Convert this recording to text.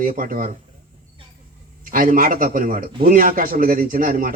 ఏ పాటి వారు? ఆయన మాట తప్పనివాడు. భూమి ఆకాశంలో గదించిన ఆయన మాట.